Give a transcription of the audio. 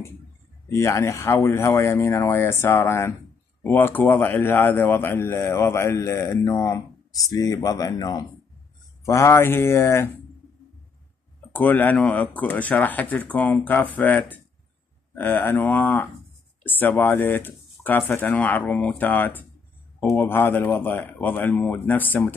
يعني يحول الهواء يمينا ويسارا. واكو وضع هذا وضع النوم، sleep، وضع النوم. فهاي هي كل أنواع، شرحت لكم كافة أنواع السبالت، كافة أنواع الريموتات. هو بهذا الوضع، وضع ال mode نفسه.